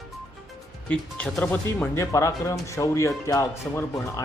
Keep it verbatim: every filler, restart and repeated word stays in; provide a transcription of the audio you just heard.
की छत्रपती म्हणजे पराक्रम, शौर्य, त्याग, समर्पण.